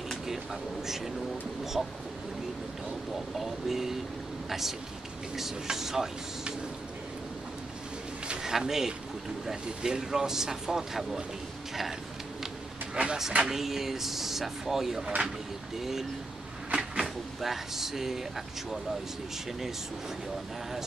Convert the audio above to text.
اینکه ablution رو پاک بکنید تا با آب ascetic exercise. همه کدورت دل را صفا توانی کرد. و مسئله صفای آینه دل خب بحث actualization صوفیانه هست.